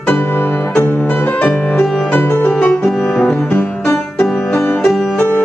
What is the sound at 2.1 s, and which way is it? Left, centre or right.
Music, left.